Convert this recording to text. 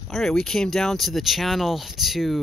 All right, we came down to the channel to